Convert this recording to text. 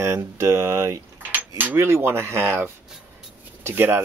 And you really want to have to get out